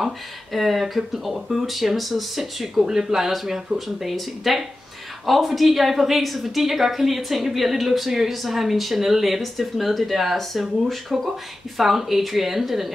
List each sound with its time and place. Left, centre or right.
0.0 s speech: centre
2.8 s speech: centre